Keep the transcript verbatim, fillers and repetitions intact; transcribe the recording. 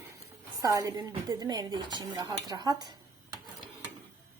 Salebimi de dedim evde içeyim rahat rahat.